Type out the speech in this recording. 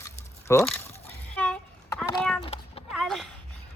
हो. आणि.